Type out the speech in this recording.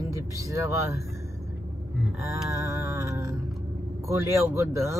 A gente precisava colher algodão.